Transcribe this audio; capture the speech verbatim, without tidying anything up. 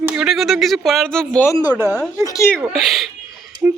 ওটাকে তো কিছু করার তো বন্ধ না কি।